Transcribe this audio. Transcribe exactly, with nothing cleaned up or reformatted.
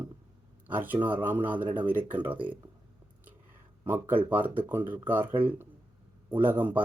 அர்ச்சுனா ராமநாதனிடம் இருக்கின்றது. மக்கள் பார்த்து கொண்டிருக்கிறார்கள், உலகம்.